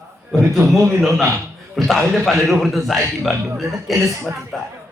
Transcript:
উনি তো মুমিনও না। তাহলে পানির উপরে তো যায় কিভাবে? বলে এটা তেলেসমাতি। তাই।